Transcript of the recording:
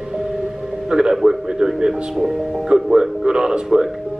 Look at that work we're doing there this morning. Good work, good honest work.